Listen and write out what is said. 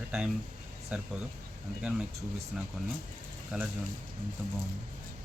Time సరిపోదు, అందుకని మీకు చూపిస్తున్నాను కొన్ని. కలర్ చూడండి ఎంత బాగుంది.